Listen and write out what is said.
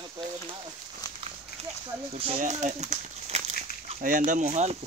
No puede ver nada. Porque allá andamos algo.